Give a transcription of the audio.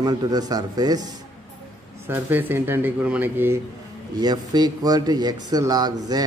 To the surface. Surface ఏంటంటే ఇప్పుడు మనకి F equal to x log z.